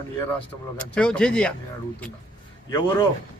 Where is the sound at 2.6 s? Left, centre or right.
Centre.